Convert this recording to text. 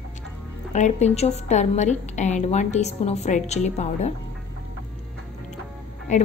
Add pinch of turmeric and 1 teaspoon of red chili powder. Add